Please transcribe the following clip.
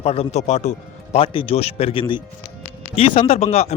పడడంతో పాటు పార్టీ జోష్ పెరిగింది. ఈ సందర్భంగా.